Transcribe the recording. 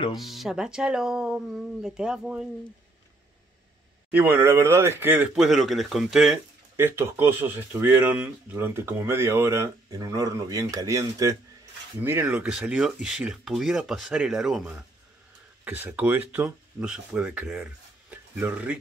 שבת שלום, בתיאבון. Y bueno, la verdad es que después de lo que les conté, estos cosos estuvieron durante como media hora en un horno bien caliente. Y miren lo que salió, y si les pudiera pasar el aroma que sacó esto, no se puede creer. Lo rico.